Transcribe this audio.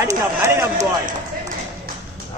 Batting up, boy.